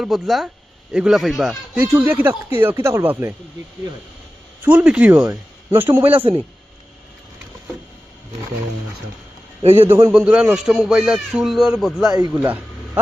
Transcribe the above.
বদলা এগুলা পাইবা। তো এই চুল দিয়ে কিতা কিতা করবা আপনি? বিক্রি হয়। চুল বিক্রি হয়। নষ্ট মোবাইল আছে নি? এই যে দেখুন বন্ধুরা, নষ্ট মোবাইল আর চুলের বদলা এইগুলা।